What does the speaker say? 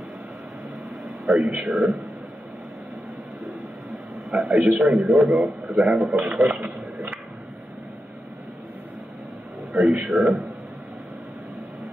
Are you sure? I just rang your doorbell because I have a couple questions for you. Are you sure?